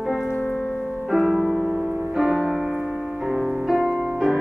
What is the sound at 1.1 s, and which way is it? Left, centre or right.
Music, centre.